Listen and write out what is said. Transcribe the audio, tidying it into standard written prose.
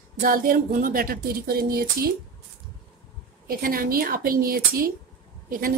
জাল দিয়ে ঘন ব্যাটার তৈরি করে নিয়েছি। এখানে আমি আপেল নিয়েছি, এখানে।